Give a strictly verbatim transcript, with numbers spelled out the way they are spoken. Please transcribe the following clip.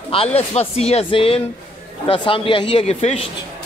Alles, was Sie hier sehen, das haben wir hier gefischt.